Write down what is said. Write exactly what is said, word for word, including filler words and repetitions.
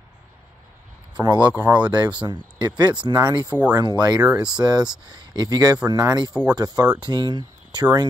From a local Harley Davidson. It fits ninety-four and later, it says. If you go from ninety-four to thirteen, touring.